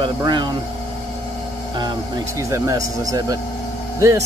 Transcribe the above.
By the brown, and excuse that mess, as I said, but this